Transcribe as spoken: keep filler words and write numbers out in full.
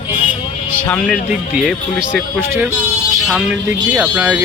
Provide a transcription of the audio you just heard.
সামনের দিক দিয়ে, পুলিশ চেকপোস্টের সামনের দিক দিয়ে আপনারা।